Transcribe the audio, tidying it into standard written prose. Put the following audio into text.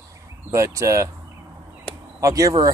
But I'll give her